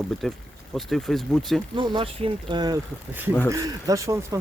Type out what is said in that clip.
Робите пости в Фейсбуці. Ну, наш фонд.